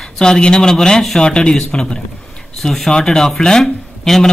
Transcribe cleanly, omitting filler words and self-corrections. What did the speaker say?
So அதுக்கு என்ன பண்ண போகிறேன்? ஷார்ட்டட் யூஸ் பண்ண போகிறேன். ஸோ ஷார்ட்டட் ஆஃப்ல என்ன பண்ண